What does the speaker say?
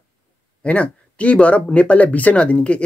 होइन? त्यही भएर नेपालीलाई भिसै नदिने कि।